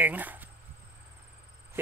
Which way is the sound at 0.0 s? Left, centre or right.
Right.